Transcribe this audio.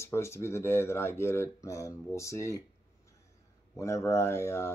Supposed to be the day that I get it, and we'll see. Whenever I